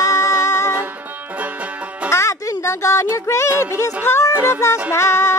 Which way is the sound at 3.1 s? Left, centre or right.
Left.